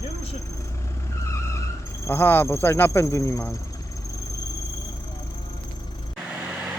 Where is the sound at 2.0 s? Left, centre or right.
Left.